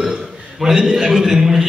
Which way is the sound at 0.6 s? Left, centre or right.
Centre.